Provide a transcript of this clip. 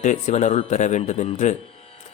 சிவனருள் பெற வேண்டும் என்று.